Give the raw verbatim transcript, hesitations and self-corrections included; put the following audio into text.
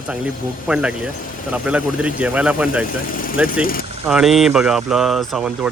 चांगली भूक पण लागली आहे, तर आपल्याला कुठेतरी जेवायला पण जायचं आहे. Let see. आणि बघा, आपला सावंतवाडी.